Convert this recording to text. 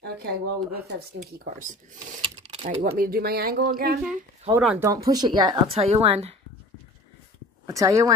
Okay, well, we both have stinky cars. All right, you want me to do my angle again? Mm-hmm. Hold on, don't push it yet. I'll tell you when. I'll tell you when.